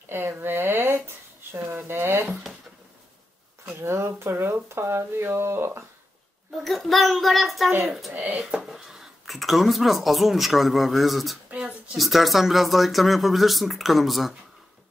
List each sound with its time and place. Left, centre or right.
0.1 s a sound: right
3.8 s speech: right
6.6 s speech: centre
8.1 s speech: right
8.4 s speech: centre
11.5 s a sound: right
12.0 s speech: centre